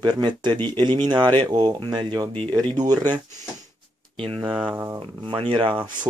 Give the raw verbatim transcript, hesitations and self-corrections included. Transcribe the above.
Permette di eliminare, o meglio di ridurre in uh, maniera.